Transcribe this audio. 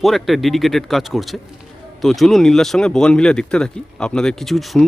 একটা ডেডিকেটেড কাজ করছে। তো চলুন নীলদার সঙ্গে বোগানভিলিয়া দেখতে থাকি, আপনাদের কিছু সুন্দর।